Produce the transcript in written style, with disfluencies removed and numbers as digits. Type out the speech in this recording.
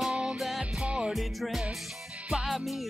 On that party dress, buy me.